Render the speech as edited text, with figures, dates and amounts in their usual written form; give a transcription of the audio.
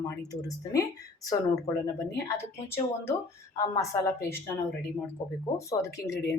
ಮಾಡಿ ತೋರಿಸ್ತೀನಿ. ಸೊ ನೋಡ್ಕೊಳ್ಳೋಣ ಬನ್ನಿ. ಅದಕ್ಕೆ ಮುಂಚೆ ಒಂದು ಮಸಾಲ ಪೇಸ್ಟ್ನ ನಾವು ರೆಡಿ ಮಾಡ್ಕೋಬೇಕು. ಸೊ ಅದಕ್ಕೆ ಇಂಗ್ರೀಡಿಯೆಂಟ್ಸ್.